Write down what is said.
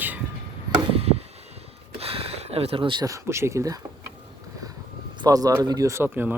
Evet arkadaşlar, bu şekilde. Fazla arı videosu atmıyorum.